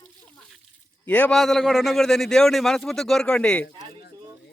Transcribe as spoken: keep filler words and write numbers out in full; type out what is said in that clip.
ఏ బాధలు కూడా ఉండకూడదని దేవుడిని మనస్ఫూర్తిగా కోరుకోండి.